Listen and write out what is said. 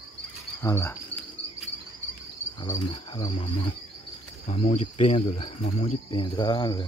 Olha lá. Olha lá o mamão. Mamão de pêndula, mamão de pêndula. Ah,